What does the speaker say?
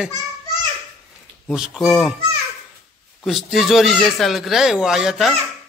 उसको कुछ तिजोरी जैसा लग रहा है, वो आया था।